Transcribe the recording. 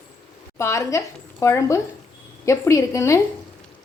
பாருங்கள் குழம்பு எப்படி இருக்குன்னு.